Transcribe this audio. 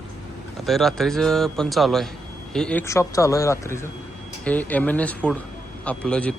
आता हे रात्रीचं पण चालू आहे. हे एक शॉप चालू आहे रात्रीचं. हे MNS food आपलं.